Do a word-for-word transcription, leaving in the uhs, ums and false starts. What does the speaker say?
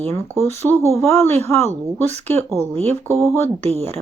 Слугували галузки оливкового дерева.